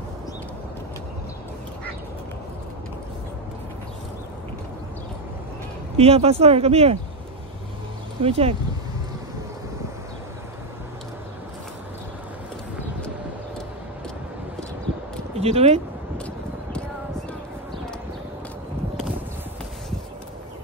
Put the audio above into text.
Yeah, Pastor, come here. Let me check. Did you do it?